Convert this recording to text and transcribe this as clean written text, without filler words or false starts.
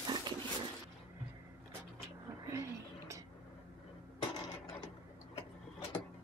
Back in here. All right.